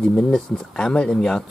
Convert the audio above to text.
Sie mindestens einmal im Jahr.